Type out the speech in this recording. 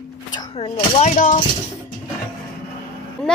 Turn the light off.